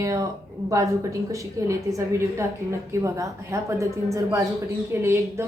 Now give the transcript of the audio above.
बाजू कटिंग कशी केली त्याचा व्हिडिओ टाकीन, नक्की बघा. ह्या पद्धतीने जर बाजू कटिंग केले एकदम.